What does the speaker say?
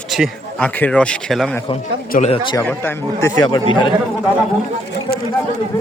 আখের রস খেলাম, এখন চলে যাচ্ছি আবার। টাইম উঠতেছি আবার বিহারে।